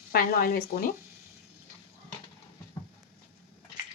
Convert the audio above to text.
ప్యాన్లో ఆయిల్ వేసుకొని.